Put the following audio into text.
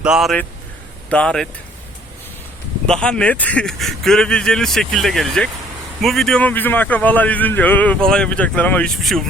Daha net görebileceğiniz şekilde gelecek. Bu videomu bizim akrabalar izleyince "Iı" falan yapacaklar ama hiçbir şey.